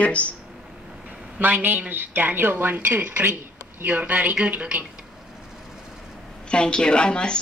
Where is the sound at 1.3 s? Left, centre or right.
Right.